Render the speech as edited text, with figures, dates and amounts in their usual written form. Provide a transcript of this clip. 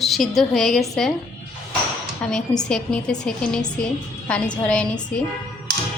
সিদ্ধ হয়ে গেছে। আমি এখন সেঁক নিতে সেঁকে নিছি, পানি ঝরাই নিছি।